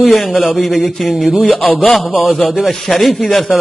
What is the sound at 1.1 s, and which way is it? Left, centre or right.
Speech, centre.